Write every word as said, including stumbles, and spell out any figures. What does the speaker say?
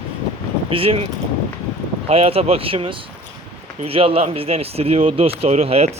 Bizim hayata bakışımız, Yüce Allah'ın bizden istediği o dosdoğru hayat.